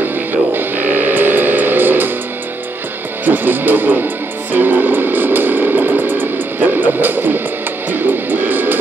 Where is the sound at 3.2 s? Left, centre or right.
Right.